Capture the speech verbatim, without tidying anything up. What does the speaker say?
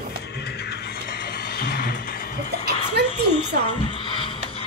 With the X-Men theme song.